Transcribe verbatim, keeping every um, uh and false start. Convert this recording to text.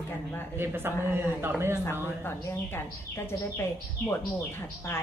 กันว่า เรียนภาษามือต่อเนื่อง ภาษามือต่อเนื่องกัน ก็จะได้ไปหมวดหมู่ถัดไป